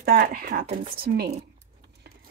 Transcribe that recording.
That happens to me.